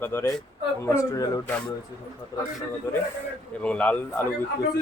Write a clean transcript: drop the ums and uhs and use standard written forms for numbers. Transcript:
দরে এবং স্টোরি আলুর দাম রয়েছে 1700 টাকা দরে এবং লাল আলু বিক্রি হচ্ছে।